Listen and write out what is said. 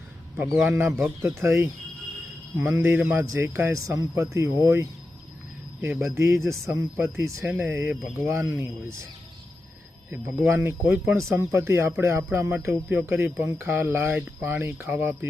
ભગવાનના ભક્ત થઈ મંદિરમાં જે કાંઈ સંપત્તિ હોય એ બધી જ સંપત્તિ છે ને એ ભગવાનની હોય છે. એ ભગવાનની કોઈ પણ સંપત્તિ આપણે આપણા માટે ઉપયોગ કરી, પંખા, લાઇટ, પાણી, ખાવા પીવા.